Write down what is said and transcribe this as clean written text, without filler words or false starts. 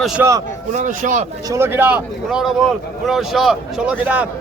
1500, 1500, 16 গিরা, 15 বল, 1500, 16 গিরা।